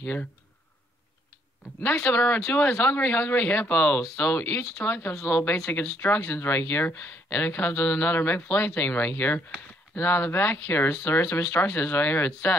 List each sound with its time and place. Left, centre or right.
0.0 s speech: left
1.8 s speech: left
11.4 s speech: left
11.8 s speech: left